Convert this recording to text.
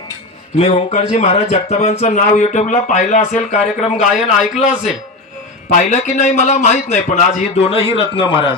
मी ओंकारजी महाराज जगतापांचं नाव युट्यूबला पाहिलं असेल, कार्यक्रम गायन ऐकलं असेल, पाहिलं की नाही मला माहित नाही, पण आज ही दोनही रत्न महाराज.